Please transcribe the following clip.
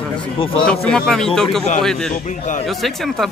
Então filma pra mim então que eu vou correr dele. Tô brincando. Eu sei que você não tá.